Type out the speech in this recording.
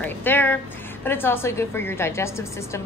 Right there. But it's also good for your digestive system.